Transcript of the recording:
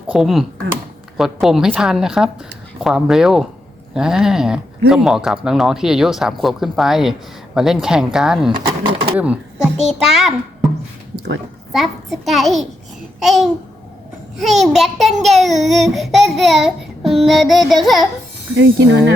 คุม กดปุ่มให้ทันนะครับ ความเร็ว ก็เหมาะกับน้องๆที่อายุ3ขวบขึ้นไป มาเล่นแข่งกัน กดติดตาม กด Subscribe ให้แบตเทิลเกมเดี๋ยว เฮ้ยกินมัน